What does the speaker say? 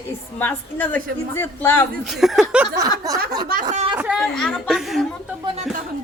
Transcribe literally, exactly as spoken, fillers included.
মাছ কিনা যায় কি জেতলাম। যখন বাসায় আসে আরো পাঁচজনের মন্তব্য না তখন।